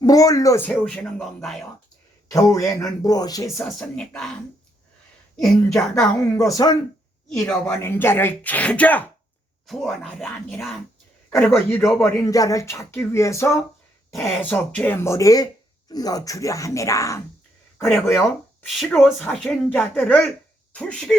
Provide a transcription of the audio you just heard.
뭘로 세우시는 건가요? 교회는 무엇이 있었습니까? 인자가 온 것은 잃어버린 자를 찾아 구원하려 함이라. 그리고 잃어버린 자를 찾기 위해서 대속제물이 주려 함이라. 그리고요, 피로 사신 자들을 두시기.